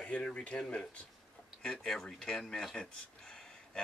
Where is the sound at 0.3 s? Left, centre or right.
Left.